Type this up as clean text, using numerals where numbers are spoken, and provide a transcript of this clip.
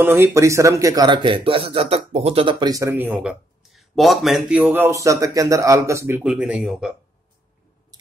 दोनों ही परिश्रम के कारक है। तो ऐसा जातक बहुत ज्यादा परिश्रमी होगा, बहुत मेहनती होगा, उस जातक के अंदर आलकस बिल्कुल भी नहीं होगा।